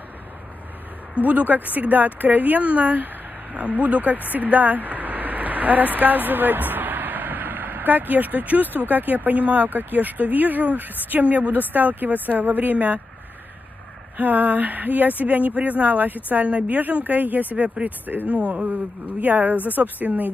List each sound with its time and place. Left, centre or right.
1.1 s speech: right
14.1 s speech: right